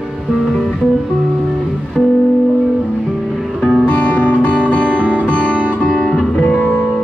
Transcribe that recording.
(no speech)